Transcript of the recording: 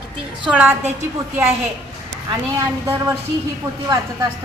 किती 16 अध्यायाची पोथी आहे आणि आम्ही दरवर्षी ही पोथी वाचत असतो.